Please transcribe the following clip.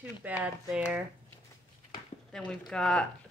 Too bad there. Then we've got